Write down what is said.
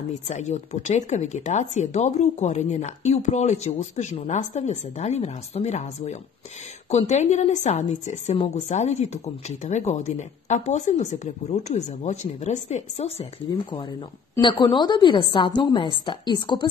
Sadnica je od početka vegetacije dobro ukorenjena i u proleće uspešno nastavlja sa daljim rastom i razvojom. Kontejnirane sadnice se mogu saditi tokom čitave godine, a posebno se preporučuju za voćne vrste sa osetljivim korenom. Nakon odabira sadnog mesta iskopa